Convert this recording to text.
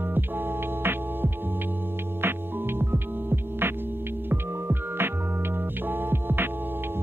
(no speech)